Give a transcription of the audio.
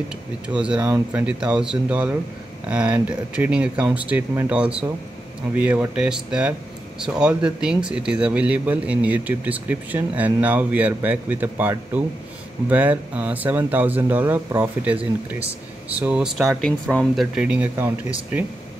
Which was around $20,000, and trading account statement also we have attached that. So all the things it is available in YouTube description. And now we are back with the part 2 where $7,000 profit has increased. So starting from the trading account history.